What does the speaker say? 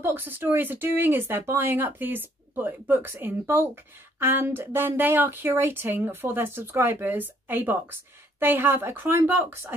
Boxer Stories are doing is they're buying up these books in bulk, and then they are curating for their subscribers a box. They have a crime box. I